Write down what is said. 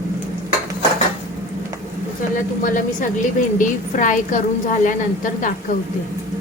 चला, तुम्हाला मी सगळी भेंडी फ्राय करून झाल्यानंतर दाखवते.